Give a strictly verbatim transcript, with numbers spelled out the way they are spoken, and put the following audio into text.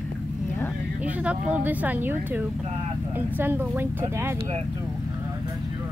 Yeah. You should upload this on YouTube and send the link to Daddy. That too.